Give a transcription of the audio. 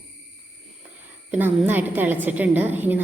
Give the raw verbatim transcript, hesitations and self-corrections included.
ഇപ്പം നന്നായിട്ട് തിളച്ചിട്ടുണ്ട്. ഇനി.